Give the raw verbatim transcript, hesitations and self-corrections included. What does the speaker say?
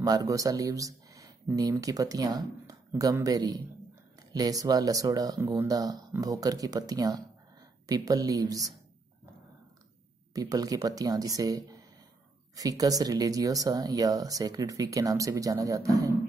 Margosa leaves, नीम की पत्तियां, गमबेरी, लेसवा, लसोड़ा, गोंदा, भोकर की पत्तियां, people leaves, people की पत्तियां जिसे फिकस रिलीजियोसा या सेक्रेड फिग के नाम से भी जाना जाता है।